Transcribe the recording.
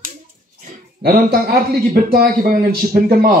Nga don tang ar tylli ki bynta kiba ngan shu pynkynmaw.